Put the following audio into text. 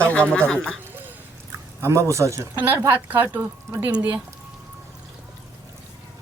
আম্মা থাকুক। আম্মা বসে আছে। ওনার ভাত খাও একটু ডিম দিয়ে।